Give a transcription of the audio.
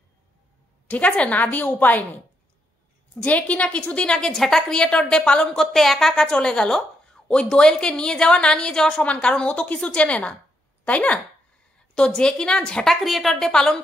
ঠিক আছে, না দিয়ে উপায় নেই। যে কিনা কিছুদিন আগে ঝেটা ক্রিয়েটর ডে পালন করতে একা একা চলে গেল, ওই দোয়েলকে নিয়ে যাওয়া না নিয়ে যাওয়া সমান, কারণ ও তো কিছু চেনে না, তাই না? তো যে কিনা ঝেটা ক্রিয়েটর ডে পালন